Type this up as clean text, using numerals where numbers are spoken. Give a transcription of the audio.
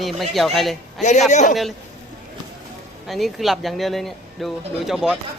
นี่ไม่เกี่ยวใครเลย เดี๋ยว อันนี้หลับอย่างเดียวเลย อันนี้คือหลับอย่างเดียวเลยเนี่ย ดูเจ้าบอส